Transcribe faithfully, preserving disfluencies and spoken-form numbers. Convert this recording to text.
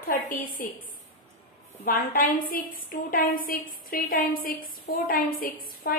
thirty-six. one times six, two times six, three times six, four times six, five.